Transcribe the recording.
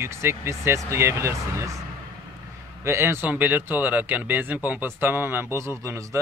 Yüksek bir ses duyabilirsiniz. Ve en son belirti olarak, yani benzin pompası tamamen bozulduğunuzda.